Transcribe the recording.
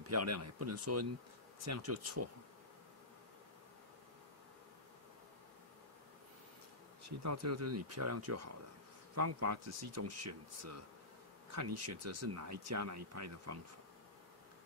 漂亮，也不能说这样就错。其实到最后就是你漂亮就好了，方法只是一种选择，看你选择是哪一家哪一派的方法。